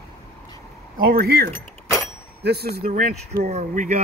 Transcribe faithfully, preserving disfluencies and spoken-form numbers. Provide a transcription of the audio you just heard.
Over here, this is the wrench drawer. We got